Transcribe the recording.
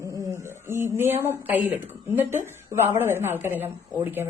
ഈ നിയമം കയ്യിലെടുക്കും. എന്നിട്ട് അവിടെ വരുന്ന ആൾക്കാരെല്ലാം ഓടിക്കാൻ.